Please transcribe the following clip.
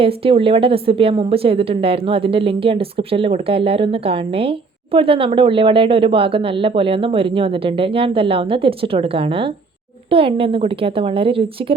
Tasty ഉള്ളിവട recipe ഞാൻ മുമ്പ് ചെയ്തിട്ടുണ്ടായിരുന്നു. അതിന്റെ ലിങ്ക് ഞാൻ ഡിസ്ക്രിപ്ഷനിൽ കൊടുക്കാം, എല്ലാവരും ഒന്ന് കാണണേ. ഇപ്പോഴത്തെ നമ്മുടെ ഉള്ളിവടയുടെ ഒരു ഭാഗം നല്ല പോലെ ഒന്ന് മൊരിഞ്ഞു വന്നിട്ടുണ്ട്. ഞാൻ ഇതെല്ലാം ഒന്ന് തിരിച്ചിട്ട് കൊടുക്കുകയാണ്. ഒട്ടും എണ്ണയൊന്നും കുടിക്കാത്ത വളരെ രുചികരമായ.